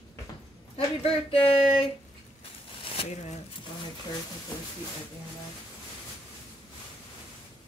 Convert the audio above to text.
Happy birthday! Wait a minute. I want to make sure I think the receipt might be in there.